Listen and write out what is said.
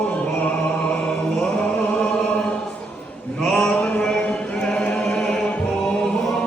Над вертепом.